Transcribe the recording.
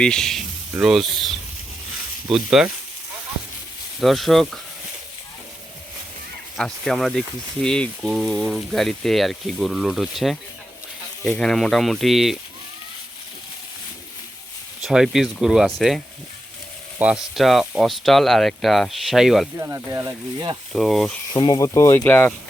20 রোজ বুধবার। দর্শক, আজকে আমরা দেখতেছি গরুর গাড়িতে আর কি গরু লোড হচ্ছে। এখানে মোটামুটি 6 পিস গরু আছে, 5টা অস্টাল আর একটা সাইওয়াল। তো সম্ভবত এগুলা।